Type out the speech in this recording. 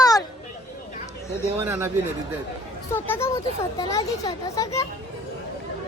ते देवाना बी नाही तिथे. स्वतःचा होतो, स्वतःला दिसत सगळं.